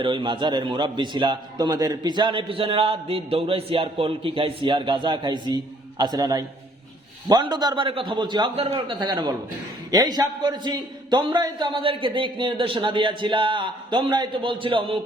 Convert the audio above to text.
ওই মাজারের মুরাব্বি ছিলা, তোমাদের পিছনে পিছনে রাত দিন দৌড়াইছি আর কলকি খাইছি আর গাঁজা খাইছি, আছে না নাই? বন্ড দরবারের কথা বলছি, হক দরবারের কথা কেন বলবো? এই সব করেছি, তোমরাই তো আমাদেরকে দিক নির্দেশনা দিয়েছিলা, তোমরাই তো বলছিল অমুক।